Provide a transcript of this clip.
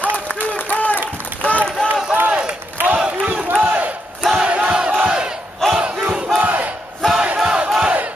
Occupy! Sei dabei! Occupy! Sei dabei! Occupy! Sei dabei!